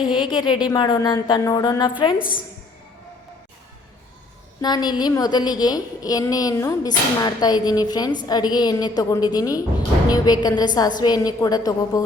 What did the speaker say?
ಹೇಗೆ ರೆಡಿ ಮಾಡೋಣ ಅಂತ ನೋಡೋಣ ಫ್ರೆಂಡ್ಸ್. ನಾನಿಲ್ಲಿ ಮೊದಲಿಗೆ ಎಣ್ಣೆಯನ್ನು ಬಿಸಿ ಮಾಡ್ತಾ ಇದ್ದೀನಿ ಫ್ರೆಂಡ್ಸ್. ಅಡುಗೆ ಎಣ್ಣೆ ತೊಗೊಂಡಿದ್ದೀನಿ. ನೀವು ಬೇಕಂದರೆ ಸಾಸಿವೆ ಎಣ್ಣೆ ಕೂಡ ತೊಗೋಬಹುದು.